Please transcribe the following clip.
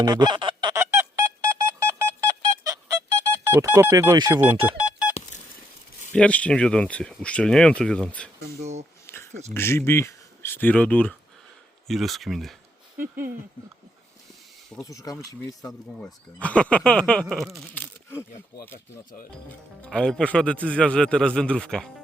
Niego. Odkopię go i się włączę. Pierścień wiodący, uszczelniająco wiodący. Grzybi, styrodur i rozkminy. Po prostu szukamy ci miejsca na drugą łezkę. Nie? Jak płakać, to na całe. Ale poszła decyzja, że teraz wędrówka.